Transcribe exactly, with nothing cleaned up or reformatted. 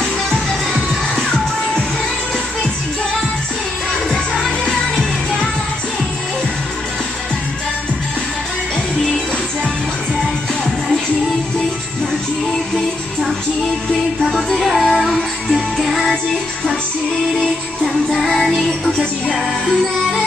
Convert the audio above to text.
널 깊이 널 깊이 더 깊이 파고들어 끝까지 확실히 단단히 움켜쥐어. 나를.